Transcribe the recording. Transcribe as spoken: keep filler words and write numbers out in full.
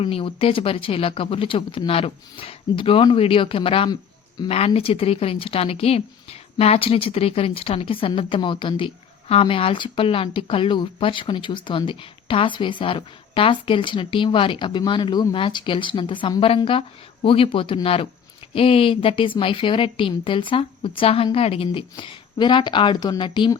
ఉత్తేజపరిచేలా కబుర్లు చెబుతున్నారు. Drone video camera మ్యాన్ని చిత్రీకరించటానికి మ్యాచ్ని చిత్రీకరించటానికి సన్నద్ధమవుతోంది. ఆమె ఆల్చిప్పల్లాంటి కళ్ళు విప్పార్చుకుని చూస్తోంది. టాస్ వేశారు. టాస్ గెలిచిన టీం వారి అభిమానులు మ్యాచ్ గెలిచినంత సంబరంగా ఊగిపోతున్నారు. ఏ, that is my favourite team తెలుసా? ఉత్సాహంగా అడిగింది. విరాట్ ఆడుతోన్న టీం.